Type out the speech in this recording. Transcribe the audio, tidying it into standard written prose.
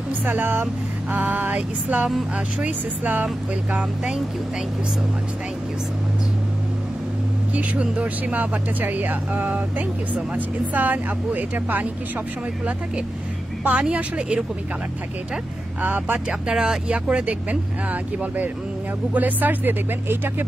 সালাম। ইসলাম, শহীদ ইসলাম, welcome, thank you, thank you so much, thank you so much. কি সুন্দর। সীমা Bhattacharya, thank you so much. ইনসান আপু, এটা পানি কি সবসময় খোলা থাকে? পানি আসলে এরকমই কালার থাকে এটার, বাট আপনারা ইয়া করে দেখবেন, কি বলবে, গুগলে সার্চ দিয়ে দেখবেন এইটাকে।